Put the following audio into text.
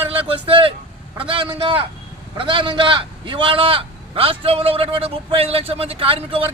వస్తే ప్రధానంగా ఇవాళ రాష్ట్రంలో ఉన్నటువంటి 35 లక్షల మంది కార్మిక.